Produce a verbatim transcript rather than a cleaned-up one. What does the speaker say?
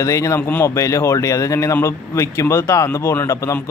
അത് കഴിഞ്ഞ് നമുക്ക് മൊബൈൽ ഹോൾഡ് ചെയ്യാം. അത് കഴിഞ്ഞിട്ടുണ്ടെങ്കിൽ നമ്മൾ വെക്കുമ്പോൾ താന്ന് പോകുന്നുണ്ട്. അപ്പോൾ നമുക്ക്.